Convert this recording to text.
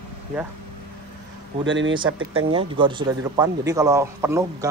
Ya. Kemudian ini septic tanknya juga sudah di depan. Jadi kalau penuh